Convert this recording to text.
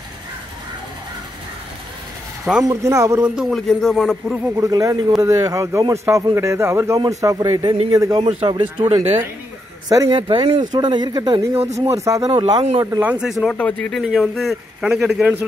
ராமமூர்த்தினா அவர் வந்து உங்களுக்கு எந்த விதமான ப்ரூஃபும் கொடுக்கல. நீங்கள் ஒரு கவர்மெண்ட் ஸ்டாஃபும் கிடையாது. அவர் government staff right, நீங்கள் இந்த கவர்மெண்ட் ஸ்டாஃபுடைய ஸ்டூடெண்ட்டு. சரிங்க, ட்ரைனிங் ஸ்டூடெண்ட் இருக்கட்டும். நீங்கள் வந்து சும்மா ஒரு சாதாரண ஒரு long note, long size நோட்டை வச்சுக்கிட்டு நீங்கள் வந்து கணக்கு எடுக்கிறேன்னு சொல்லி.